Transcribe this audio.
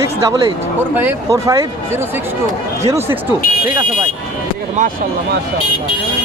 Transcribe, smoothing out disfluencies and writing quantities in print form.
688 45 45 062। 062। ঠিক আছে ভাই, ঠিক আছে। মাশাল্লাহ মাশাল্লাহ।